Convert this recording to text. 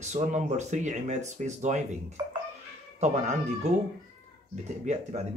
السؤال number 3، عماد space diving. طبعا عندي go بيأتي بعد.